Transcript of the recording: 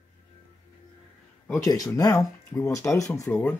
Okay, so now we want to start this from floor.